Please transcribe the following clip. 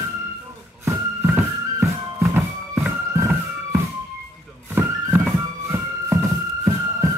(no speech)